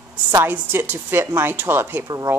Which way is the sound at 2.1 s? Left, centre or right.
Right.